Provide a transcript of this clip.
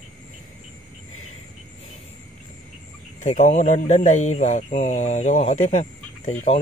Thì con có đến đây và cho con hỏi tiếp ha. Thì con.